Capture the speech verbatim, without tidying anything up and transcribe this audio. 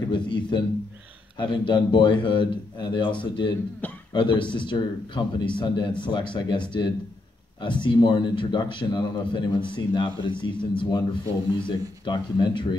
With Ethan, having done Boyhood, and they also did, or their sister company, Sundance Selects, I guess, did a Seymour an Introduction. I don't know if anyone's seen that, but it's Ethan's wonderful music documentary.